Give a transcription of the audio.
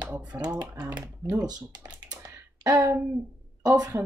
Ook vooral aan noedelsoep. Overigens.